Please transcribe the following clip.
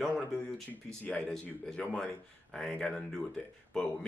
Don't want to build you a cheap PC, hey, that's you. That's your money. I ain't got nothing to do with that. But with